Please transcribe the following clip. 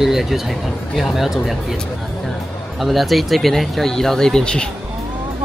这里就裁判，因为他们要走两边啊，这样他们在这边呢就要移到这边去。